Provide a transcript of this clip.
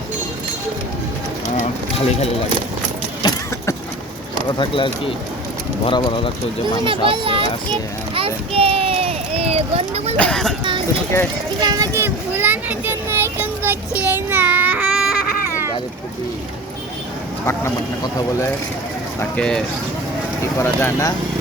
খালি খালি লাগে। ওরা থাকলে আর কি ভরা ভরা লাগতো যে মানুষ আছে আসে হ্যান ত্যান। আজকে গন্ডগোল হয়েছে। খুশিকে তুমি আমাকে ভুলানোর জন্য এরকম করছিলে না। গাড়ি খুবই পাকনা পাকনা কথা বলে, তাকে কি করা যায় না।